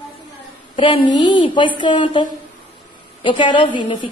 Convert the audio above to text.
Pra mim, pois canta. Eu quero ouvir, meu filho.